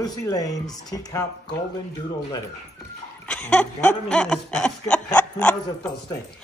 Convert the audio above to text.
Lucy Lane's Teacup Goldendoodle litter. And I've got them in this basket. Who knows if they'll stay.